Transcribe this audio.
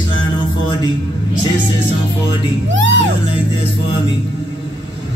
Line on 4D, senses on 4D. Feel like that's for me.